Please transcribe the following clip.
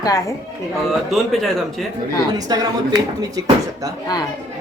काय आहे? दोन पेज आहेत आमचे. पण इंस्टाग्रामवर पेज तुम्ही चेक करू शकता. हां.